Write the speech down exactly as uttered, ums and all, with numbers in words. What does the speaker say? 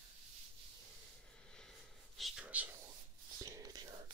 Stressful behavior.